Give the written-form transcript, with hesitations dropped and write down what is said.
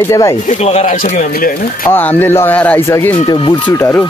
भाइ लगाएर आइसक्यौँ हामीले होइन? हामीले लगाएर आइसक्यौँ त्यो बुटसुटहरू।